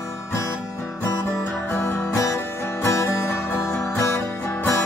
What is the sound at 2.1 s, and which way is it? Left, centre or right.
Music, left.